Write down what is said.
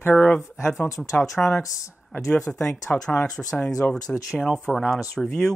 Pair of headphones from TaoTronics. I do have to thank TaoTronics for sending these over to the channel for an honest review.